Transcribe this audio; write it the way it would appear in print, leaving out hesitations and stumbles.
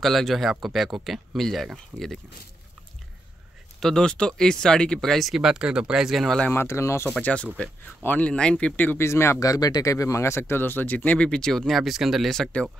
Colour जो है आपको पैक होके मिल जाएगा। ये देखिए। तो दोस्तों इस साड़ी की प्राइस की बात करें तो प्राइस रहने वाला है मात्र 950 रुपये। ओनली 950 रुपीज़ में आप घर बैठे कहीं पे मंगा सकते हो दोस्तों। जितने भी पीछे उतने आप इसके अंदर ले सकते हो।